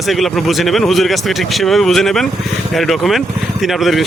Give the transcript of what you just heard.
এগুলো আপনি বুঝে নেবেন, হুজুরের কাছ থেকে ঠিক সেভাবে বুঝে নেবেন গাড়ির ডকুমেন্ট। তিনি আপনাদের।